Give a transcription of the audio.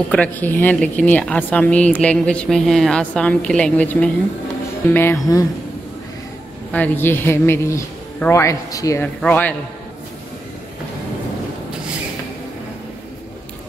Book रखी हैं, लेकिन ये आसामी लैंग्वेज में है, आसाम की लैंग्वेज में है। मैं हूँ और ये है मेरी royal chair, royal.